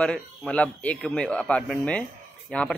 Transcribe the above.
पर मतलब एक अपार्टमेंट में यहाँ पर।